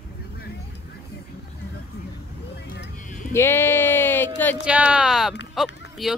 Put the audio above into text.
Yay, good job. Oh, you.